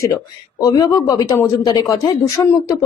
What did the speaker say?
অভিভাবক ববিতা মজুমদারের কথায়, দূষণমুক্ত।